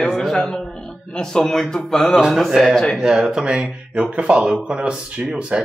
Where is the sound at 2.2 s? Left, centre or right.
Centre.